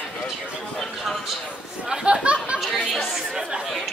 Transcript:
To your home and college journeys, your